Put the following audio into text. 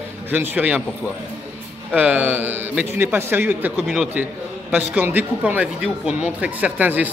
Je ne suis rien pour toi. Mais tu n'es pas sérieux avec ta communauté. Parce qu'en découpant ma vidéo pour ne montrer que certains